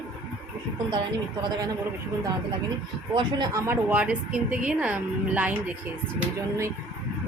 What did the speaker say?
বেশিক্ষণ দাঁড়ায়নি, মিথ্যা কথা কেন বলো, বেশিক্ষণ দাঁড়াতে লাগেনি। ও আসলে আমার ওআরএস কিনতে গিয়ে না লাইন রেখে এসেছিলো, ওই জন্যই।